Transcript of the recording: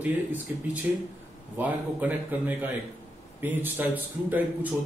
है। इसके पीछे वायर को कनेक्ट करने का एक पेंच type, screw type कुछ होता।